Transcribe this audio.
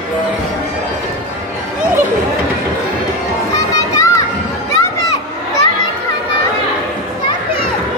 Stop it! Stop it, Hannah! Stop it!